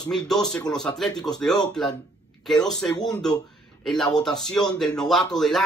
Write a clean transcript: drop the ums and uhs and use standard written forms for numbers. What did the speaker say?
2012 con los Atléticos de Oakland, quedó segundo en la votación del novato del